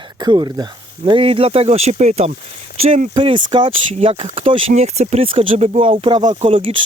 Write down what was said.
Kurde. No i dlatego się pytam, czym pryskać, jak ktoś nie chce pryskać, żeby była uprawa ekologiczna?